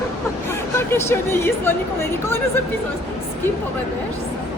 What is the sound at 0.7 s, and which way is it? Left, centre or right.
Speech, centre.